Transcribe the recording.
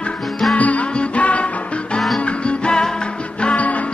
(no speech)